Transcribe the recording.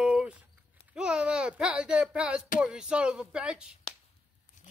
You have a passport, you son of a bitch!